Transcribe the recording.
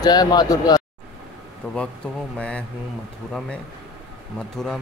जय माँ दुर्गा। तो भक्तों, मैं हूँ मथुरा में। मथुरा।